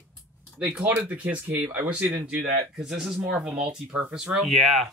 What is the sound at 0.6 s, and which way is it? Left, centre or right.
Speech, centre.